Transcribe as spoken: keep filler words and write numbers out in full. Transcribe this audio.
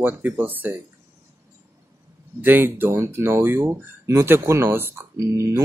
What people say. They don't know you, nu te cunosc, nu.